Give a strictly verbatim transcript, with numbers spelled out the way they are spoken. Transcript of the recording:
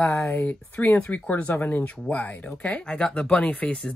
by three and three quarters of an inch wide, okay? I got the bunny faces.